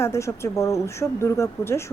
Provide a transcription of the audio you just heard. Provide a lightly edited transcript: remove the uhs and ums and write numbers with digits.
তাদের সবচেয়ে বড় উৎসব দুর্গাপূজা।